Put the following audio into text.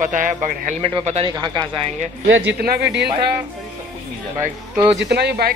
पता है, but helmet में पता नहीं कहाँ कहाँ से आएंगे। ये जितना भी डील था सब कुछ मिल जाता है बाइक, तो जितना भी बाइक।